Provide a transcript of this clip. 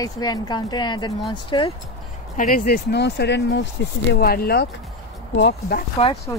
Guys, we encounter another monster. That is this, no sudden moves. This is a warlock. Walk backward. So